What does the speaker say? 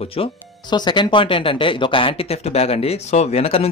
So second point ఏంటంటే ఇది ఒక anti theft bag అండి. సో వెనక నుంచి